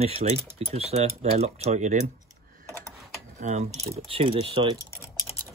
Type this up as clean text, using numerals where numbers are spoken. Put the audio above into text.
Initially, because they're Loctited in. So you've got two this side.